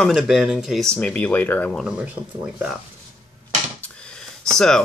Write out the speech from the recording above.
Them in a bin in case maybe later I want them or something like that. So,